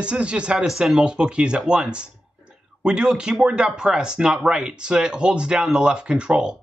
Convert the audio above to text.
This is just how to send multiple keys at once. We do a keyboard.press, not right, so that it holds down the left control.